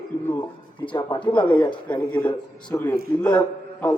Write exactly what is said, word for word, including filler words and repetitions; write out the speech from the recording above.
पिल्लू तिच्या पाठीमागे या ठिकाणी गेलं. सगळे पिल्ल.